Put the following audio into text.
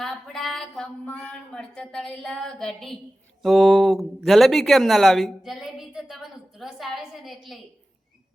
ફાફડા, ખમણ, મરચાં તળેલા, ગઢી. તો જલેબી કેમ ના લાવી? જલેબી તો તમને ઉધરસ આવે છે ને એટલે.